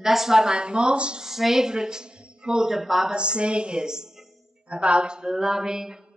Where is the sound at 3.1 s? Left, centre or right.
Right.